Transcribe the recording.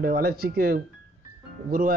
வளர்ச்சிக்கு குருவாக.